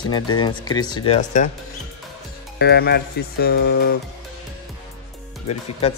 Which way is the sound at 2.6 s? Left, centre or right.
Left.